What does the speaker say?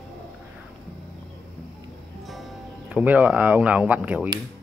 Không biết ông nào cũng vặn kiểu ý.